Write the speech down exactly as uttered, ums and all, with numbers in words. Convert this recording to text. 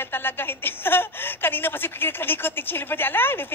Talaga hindi. Kanina pa si kalikot ni Chili Bird. Alay, may.